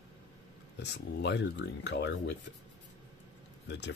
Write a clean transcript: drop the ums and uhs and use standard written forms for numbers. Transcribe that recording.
This lighter green color with the